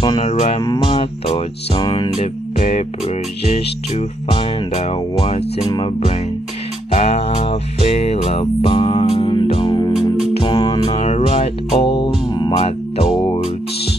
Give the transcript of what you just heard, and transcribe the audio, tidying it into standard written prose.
Wanna write my thoughts on the paper just to find out what's in my brain. I feel abandoned. Wanna write all my thoughts.